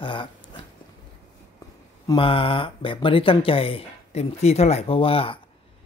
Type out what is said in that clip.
มาแบบไม่ได้ตั้งใจเต็มที่เท่าไหร่เพราะว่า